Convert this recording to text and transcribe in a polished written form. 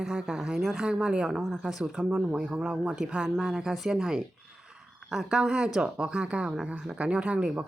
นะคะก็ให้แนวทางมาแล้วเนาะนะคะ สูตรคำนวณหวยของเรางวดที่ผ่านมานะคะเซียนให้95เจาะออก59นะคะ แล้วก็แนวทางเลขบอก